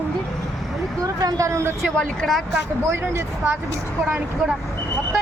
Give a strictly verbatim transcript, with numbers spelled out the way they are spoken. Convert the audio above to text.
ఉంది. మళ్ళీ దూర ప్రాంతాల నుండి వచ్చే వాళ్ళు ఇక్కడ కాస్త భోజనం చేసి శ్వాస పీల్చుకోవడానికి కూడా మొత్తం.